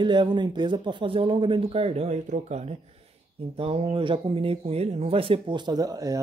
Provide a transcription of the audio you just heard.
Levo na empresa para fazer o alongamento do cardan aí, trocar, né? Então eu já combinei com ele, não vai ser posto.